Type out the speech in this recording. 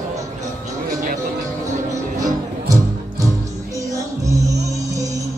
(no speech)